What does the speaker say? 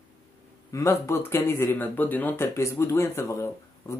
Ma tewwiḍ kan idrimen, tewwiḍ une entreprise, tewwiḍ wayen tebɣiḍ.